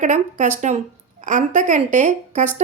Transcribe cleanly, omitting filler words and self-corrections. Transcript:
కష్టం. అంతకంటే కష్టం.